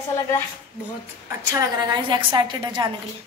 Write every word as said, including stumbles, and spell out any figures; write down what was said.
कैसा लग रहा है? बहुत अच्छा लग रहा है गाइस, एक्साइटेड है जाने के लिए।